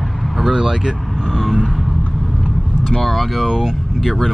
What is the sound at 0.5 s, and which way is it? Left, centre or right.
Speech, centre.